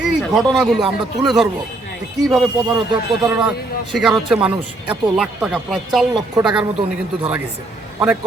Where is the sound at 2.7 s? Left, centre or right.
Centre.